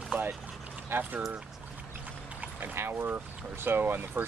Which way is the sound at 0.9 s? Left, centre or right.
Right.